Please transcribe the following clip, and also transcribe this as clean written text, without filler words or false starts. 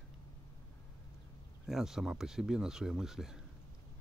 Я сама по себе на свои мысли.